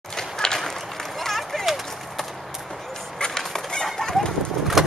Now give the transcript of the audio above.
What happened?